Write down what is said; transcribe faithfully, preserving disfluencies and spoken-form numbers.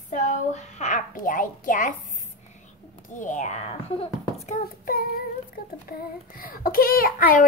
So happy, I guess. Yeah. Let's go to bed. Let's go to bed. Okay, I already.